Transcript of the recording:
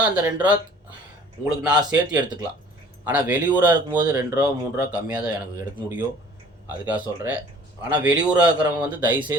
அந்த 2 ரூபா உங்களுக்கு நான் சேர்த்து எடுத்துக்கலாம். ஆனால் வெளியூராக இருக்கும்போது 2 ரூபா 3 ரூபா கம்மியாக தான் எனக்கு எடுக்க முடியும். அதுக்காக சொல்கிறேன். ஆனால் வெளியூராக இருக்கிறவங்க வந்து தயவுசெய்து.